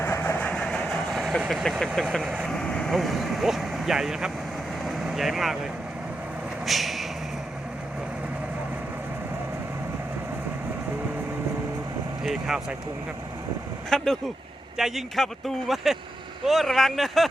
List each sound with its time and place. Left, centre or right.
0.0 s vehicle: left
0.3 s vehicle: centre
2.0 s a man's voice: centre
2.2 s speech: centre
2.5 s speech: centre
4.9 s vehicle: centre
6.7 s a sound: centre
12.2 s speech: centre
13.9 s a man's voice: centre